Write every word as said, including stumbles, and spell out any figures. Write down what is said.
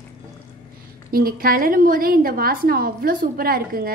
நீங்கள் கிளறும் போதே இந்த வாசனை அவ்வளோ சூப்பராக இருக்குங்க.